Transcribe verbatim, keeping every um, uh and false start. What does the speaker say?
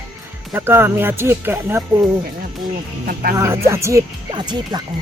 แล้วก็มีอาชีพแกะเนื้อปู แกะเนื้อปูทำปลา อ่าอาชีพอาชีพหลักของ